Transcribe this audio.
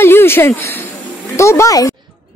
Solution. तो bye.